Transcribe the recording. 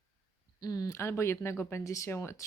Albo jednego będzie się